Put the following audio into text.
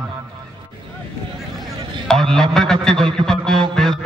और लंबे कद के गोलकीपर को।